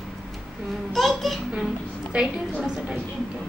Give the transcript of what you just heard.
Tight है, थोड़ा सा टाइट है।